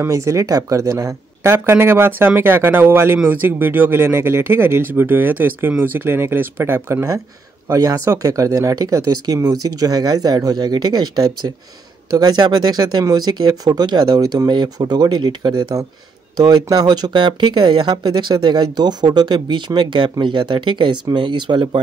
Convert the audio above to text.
हमें easily tap कर देना है। टैप करने के बाद से हमें क्या करना है, वो वाली म्यूजिक वीडियो के लेने के लिए, ठीक है, रील्स वीडियो है तो इसकी म्यूजिक लेने के लिए इस पर टैप करना है और यहाँ से ओके कर देना है, ठीक है। तो इसकी म्यूजिक जो है गाइस ऐड हो जाएगी, ठीक है, इस टाइप से। तो गाइस यहाँ पे देख सकते हैं म्यूजिक एक फ़ोटो ज़्यादा हो रही, तो मैं एक फ़ोटो को डिलीट कर देता हूँ। तो इतना हो चुका है अब, ठीक है। यहाँ पे देख सकते हैं गाइस दो फोटो के बीच में गैप मिल जाता है, ठीक है, इसमें इस वाले पॉइंट।